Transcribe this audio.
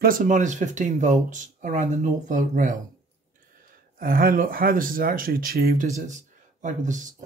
Plus or minus 15 volts around the 0 volt rail. How this is actually achieved is it's like with this.